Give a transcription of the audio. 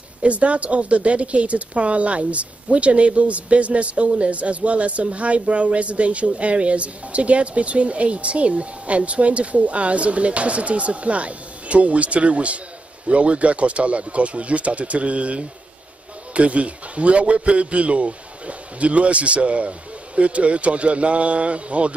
is that of the dedicated power lines, which enables business owners as well as some highbrow residential areas to get between 18 and 24 hours of electricity supply. 2 weeks, 3 weeks, we always get constant light because we use 33 kV. We always pay below. The lowest is 800, 900.